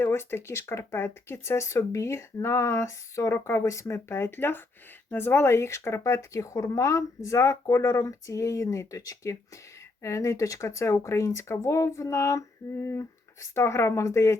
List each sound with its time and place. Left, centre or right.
0.0 s speech: left